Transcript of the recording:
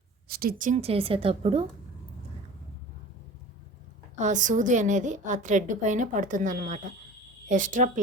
Stitching చేసేటప్పుడు ఆ సూది అనేది ఆ థ్రెడ్ పైన పడుతుందన్నమాట. ఎక్స్ట్రా.